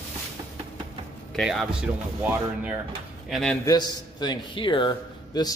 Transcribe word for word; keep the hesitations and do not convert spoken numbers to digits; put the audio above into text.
Okay, obviously you don't want water in there. And then this thing here, this